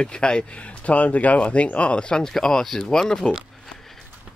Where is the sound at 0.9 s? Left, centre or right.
Left; by 3.2 s centre.